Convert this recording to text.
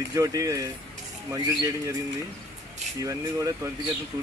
Bridge ఒకటి మంజూరు చేయడం జరిగింది. ఇవన్నీ కూడా త్వరితగతిన.